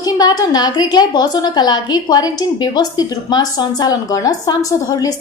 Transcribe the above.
जोखिमबाट नागरिकलाई बचाउनका लागि क्वारेन्टिन व्यवस्थित रूपमा सञ्चालन गर्न सांसदहरूले।